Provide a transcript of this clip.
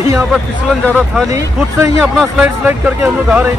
यहाँ पर फिसलन ज्यादा था नहीं, खुद से ही अपना स्लाइड स्लाइड करके हम लोग आ रहे।